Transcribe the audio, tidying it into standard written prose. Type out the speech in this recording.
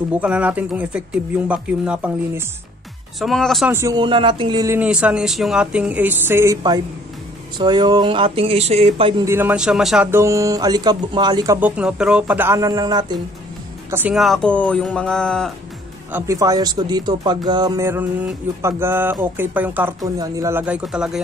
Subukan na natin kung effective yung vacuum na panglinis. So mga ka-sounds, yung una nating lilinisan is yung ating ACA5. So yung ating ACA5, hindi naman siya masyadong maalikabok, no? Pero padaanan lang natin. Kasi nga ako, yung mga amplifiers ko dito, pag meron, yung pag okay pa yung karton niya, nilalagay ko talaga yan.